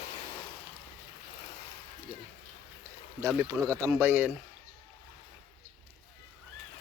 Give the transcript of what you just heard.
Yan. Dami po nakatambay ngayon.